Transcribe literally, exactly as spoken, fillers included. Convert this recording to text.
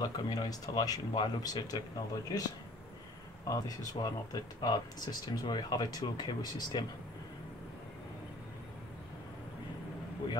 Communal installation by Loopset Technologies. Uh, this is one of the uh, systems where we have a two cable system. We